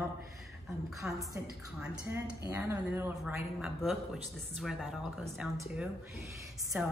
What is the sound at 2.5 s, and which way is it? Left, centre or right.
A woman's voice, centre.